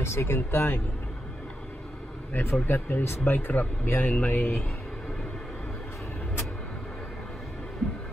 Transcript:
Second time. I forgot there is bike rack behind my.